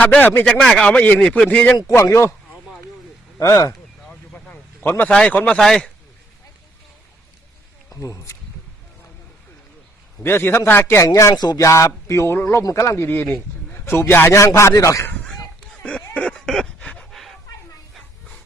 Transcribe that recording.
ครับเด้อ มีจักนาก็เอามาอีกนี่ พื้นที่ยังกว้างอยู่ เออ ขนมาใส่ ขนมาใส่ เดี๋ยวสิทำท่าแกล้งย่างสูบยา ปิวลมมันกำลังดีๆ นี่ สูบยาย่างผ่านนี่ดอก